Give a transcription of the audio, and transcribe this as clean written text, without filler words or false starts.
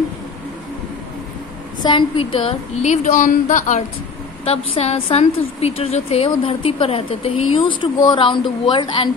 Saint Peter lived on the earth. तब संत Peter जो थे वो धरती पर रहते थे। He used to go around the world and